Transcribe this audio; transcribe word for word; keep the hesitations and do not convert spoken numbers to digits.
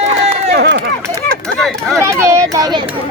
Tagit, tagit.